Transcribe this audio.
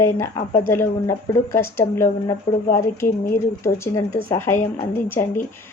ఆపదలో ఉన్నప్పుడు, కష్టంలో ఉన్నప్పుడు వారికి మీరు తోచినంత సహాయం అందించండి.